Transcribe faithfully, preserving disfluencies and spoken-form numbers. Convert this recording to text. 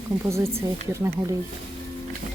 Композиція ефірних олій.